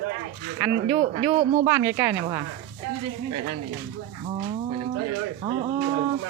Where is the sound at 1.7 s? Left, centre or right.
Centre.